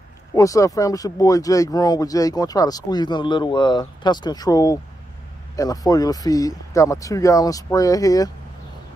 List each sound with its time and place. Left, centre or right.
0.3 s speech: centre